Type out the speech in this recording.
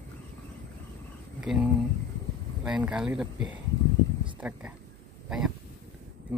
Mungkin lain kali lebih strike ya, banyak.